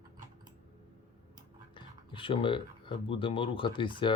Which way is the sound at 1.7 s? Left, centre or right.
Centre.